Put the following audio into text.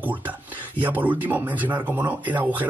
Oculta. Y ya por último, mencionar, como no, el agujero.